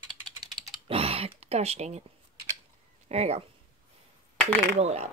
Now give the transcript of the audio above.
Gosh dang it. There you go. You get your bullet out.